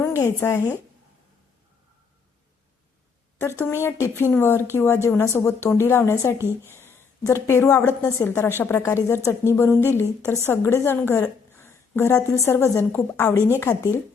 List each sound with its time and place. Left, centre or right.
0.0 s a sound: centre
0.3 s a woman's voice: centre
4.2 s a woman's voice: centre
9.1 s a woman's voice: centre
9.5 s a woman's voice: centre